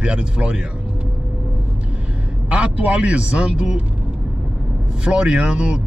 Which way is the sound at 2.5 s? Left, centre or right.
Right.